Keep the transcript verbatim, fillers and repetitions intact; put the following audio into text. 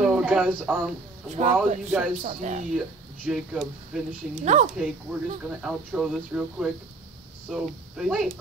So guys, um, while you guys see Jacob finishing his No. cake, we're just gonna outro this real quick. So basically. Wait.